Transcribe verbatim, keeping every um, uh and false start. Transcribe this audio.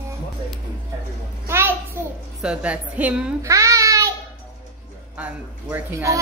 So that's him. Hi. I'm working on.